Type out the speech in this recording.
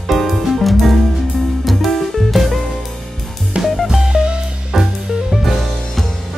(no speech)